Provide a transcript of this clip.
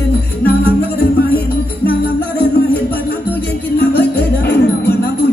นางรำแล้วก็เดินมาเห็นนางรำแล้วก็เดินมาเห็นเปิดน้ำตู้เย็นกินน้ำเฮ้ยเดี๋ยวเปิดน้ำตู้